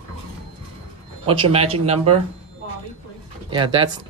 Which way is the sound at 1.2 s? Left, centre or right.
Centre.